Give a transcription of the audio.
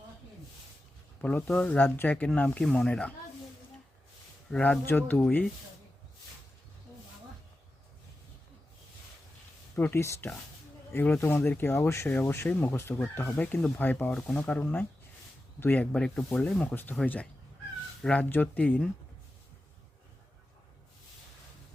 বলতো রাজ্য একের নাম কি? মনেরা। রাজ্য 2 প্রোটিস্টা। এগুলো তোমাদেরকে অবশ্যই অবশ্যই মুখস্থ করতে হবে, কিন্তু ভয় পাওয়ার কোনো কারণ নাই, দুই একবার একটু পড়লে মুখস্থ হয়ে যায়। রাজ্য 3।